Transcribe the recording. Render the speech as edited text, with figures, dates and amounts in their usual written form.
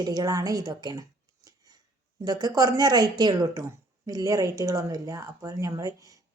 ചെടികളാണ് ഇതൊക്കെയാണ്. ഇതൊക്കെ കുറഞ്ഞ റേറ്റേ ഉള്ളൂ കേട്ടോ, വലിയ റേറ്റുകളൊന്നുമില്ല. അപ്പോൾ നമ്മൾ